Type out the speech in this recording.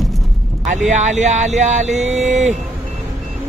आली आली आली आली.